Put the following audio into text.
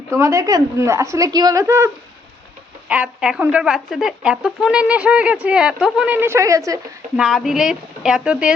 তোমাদেরকে আসলে কি বলতো, এখনকার বাচ্চাদের এত ফোনের নেশা হয়ে গেছে, এত ফোনের নেশা হয়ে গেছে, না দিলে এত তেজ।